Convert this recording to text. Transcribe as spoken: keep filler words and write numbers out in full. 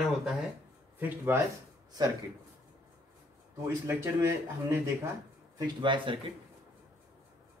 होता है fixed bias circuit. तो इस लेक्चर में हमने देखा fixed bias circuit.